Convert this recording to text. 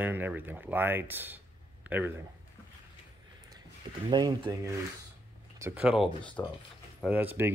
Everything, lights, everything. But the main thing is to cut all this stuff. Now, that's big.